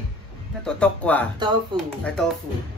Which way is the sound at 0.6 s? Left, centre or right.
Centre.